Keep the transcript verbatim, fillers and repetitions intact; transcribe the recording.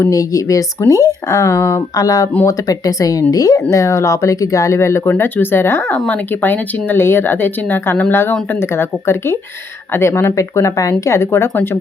నెయ్యి వేసుకుని అలా మూత పెట్టేసేయండి, లోపలికి గాలి వెళ్ళకుండా. చూసారా, మనకి పైన చిన్న లేయర్, అదే చిన్న కన్నంలాగా ఉంటుంది కదా కుక్కర్కి, అదే మనం పెట్టుకున్న ప్యాన్కి, అది కూడా కొంచెం.